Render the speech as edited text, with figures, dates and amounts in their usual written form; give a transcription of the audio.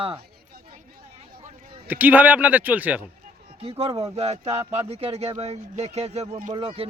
তো কিভাবে আপনাদের চলছে এখন? কি করবো, তা পাবলিকের দেখে সে বললো কি।